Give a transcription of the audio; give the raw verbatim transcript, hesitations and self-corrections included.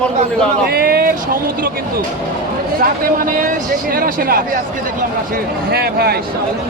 দুধের সমুদ্র কিন্তু, যাতে মানে সেরা সেরা। আজকে দেখলাম রাশিদ। হ্যাঁ ভাই।